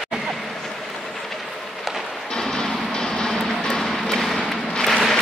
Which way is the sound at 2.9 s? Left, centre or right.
Centre.